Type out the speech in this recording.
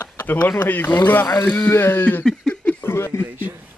The one where you go. English.